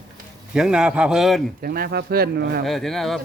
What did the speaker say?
เถียงนาพาเพลิน เถียงนาพาเพลินนะครับ เออเถียงนาพา